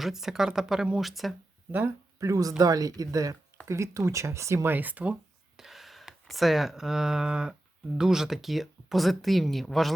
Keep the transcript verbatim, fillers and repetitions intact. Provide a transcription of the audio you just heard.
Це карта переможця. Да? Плюс далі йде квітуче сімейство. Це е, дуже такі позитивні, важливі.